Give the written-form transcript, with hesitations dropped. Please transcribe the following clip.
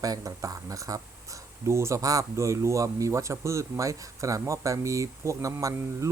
แปลงต่างๆนะครับ ดูสภาพโดยรวมมีวัชพืชไหมขนาดหม้อแปลงมีพวกน้ำมัน